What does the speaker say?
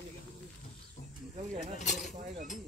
निकल गया ना, तो आएगा।